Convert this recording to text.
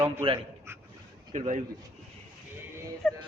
રામપુરાની. પેલ ભાઈ.